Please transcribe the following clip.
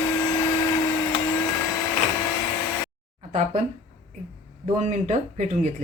आता आपण 1-2 मिनटं फेटून घेतले.